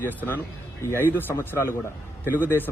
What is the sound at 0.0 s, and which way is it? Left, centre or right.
A man's voice, left.